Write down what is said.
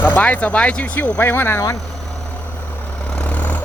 สบายสบายชิวๆไปหัวหน้านอน